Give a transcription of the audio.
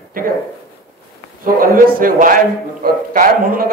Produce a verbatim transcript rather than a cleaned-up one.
ठीक आहे. So always say Y. काय म्हणू नका.